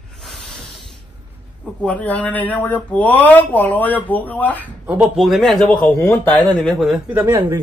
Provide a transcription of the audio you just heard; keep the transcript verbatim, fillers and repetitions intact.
มากวนยังไงเนี่ยยังว่าจะปลุกบอกเราว่าจะปลุกยังวะ เอาบ่ปลูกในแม่งจะบ่เข้าหูมันตายแล้วนี่แม่พุ่นพี่ตาแม่ง